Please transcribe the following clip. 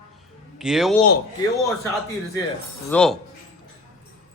કેવો કેવો શાતીર છે જો.